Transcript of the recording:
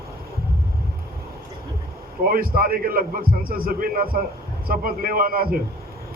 24 તારીખે લગભગ સંસદ સભ્યના શપથ લેવાના છે.